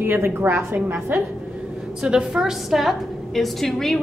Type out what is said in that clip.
Via the graphing method. So the first step is to